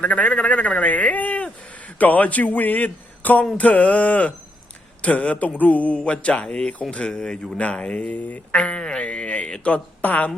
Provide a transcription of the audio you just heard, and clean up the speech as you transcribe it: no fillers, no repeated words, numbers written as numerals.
ก็ชีวิตของเธอ เธอต้องรู้ว่าใจของเธออยู่ไหน ก็ตาม